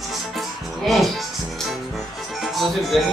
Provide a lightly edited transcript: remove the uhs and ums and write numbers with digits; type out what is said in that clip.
No sé.